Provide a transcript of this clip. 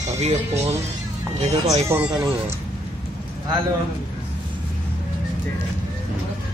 अभी ये फ़ोन देखे तो आईफोन का नहीं है। हेलो।